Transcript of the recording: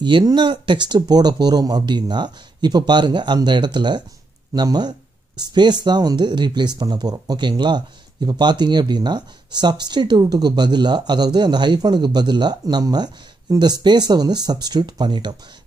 என்ன டெக்ஸ்ட் போட போகிறோம் அப்படின்னா இப்போ பாருங்கள், அந்த இடத்துல நம்ம ஸ்பேஸ் தான் வந்து ரீப்ளேஸ் பண்ண போகிறோம். ஓகேங்களா? இப்போ பார்த்தீங்க அப்படின்னா சப்ஸ்டிடியூட்டுக்கு பதிலாக, அதாவது அந்த ஹைஃபனுக்கு பதிலாக நம்ம இந்த ஸ்பேஸை வந்து சப்ஸ்டிடியூட் பண்ணிட்டோம்.